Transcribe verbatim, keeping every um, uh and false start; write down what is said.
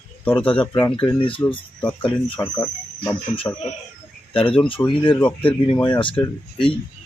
তরতাজা প্রাণ কেড়ে নিয়েছিল তৎকালীন সরকার, বামফ্রন্ট সরকার। তেরো জন শহীদের রক্তের বিনিময়ে আজকের এই।